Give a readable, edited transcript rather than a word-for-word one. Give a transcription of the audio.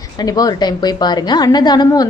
கண்டிப்பாக ஒரு டைம் போய் பாருங்கள். அன்னதானமும்.